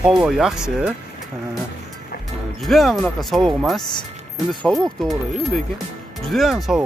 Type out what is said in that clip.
Havo yaxshi. Juda ham unaqa sovuq emas. Endi sovuq to'g'ri, lekin juda ham sovuq.